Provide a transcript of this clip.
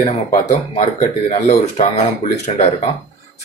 நம்ம பார்த்தோம், மார்க்கெட் இது நல்ல ஒரு ஸ்ட்ராங்கான புல்லிஷ் ட்ரெண்டாக இருக்கும்.